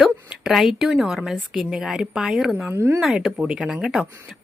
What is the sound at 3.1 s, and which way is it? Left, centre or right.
Speech, centre.